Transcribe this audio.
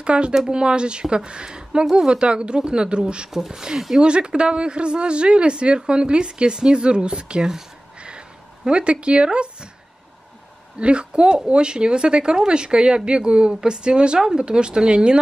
Каждая бумажечка. Могу вот так друг на дружку. И уже когда вы их разложили, сверху английские, снизу русские. Вы такие раз, легко очень. И вот с этой коробочкой я бегаю по стеллажам, потому что у меня не